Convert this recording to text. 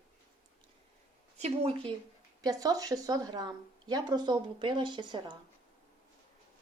Цибульки 500-600 грам. Я просто облупила ще сира.